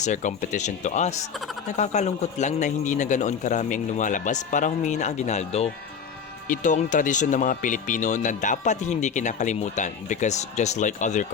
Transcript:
Their competition to us, nakakalungkot lang na hindi na ganoon karami ang lumalabas para humingi ng aginaldo. Ito ang tradisyon ng mga Pilipino na dapat hindi kinakalimutan because just like other